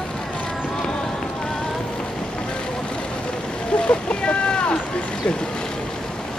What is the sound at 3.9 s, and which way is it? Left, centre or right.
Boat, left.